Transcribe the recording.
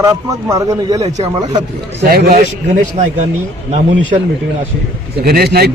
सकारात्मक मार्ग निघेल याची आम्हाला खात्री आहे. साहेब, गणेश नाईकांनी नामोनिशान मिटवीन अशी गणेश नाईक.